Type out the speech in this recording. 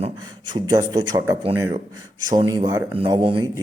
সূর্যাস্ত 6টা 15। শনিবার নবমী।